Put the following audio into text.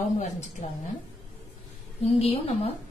Round வரைஞ்சிக்கலாங்க. இங்கேயும் நம்ம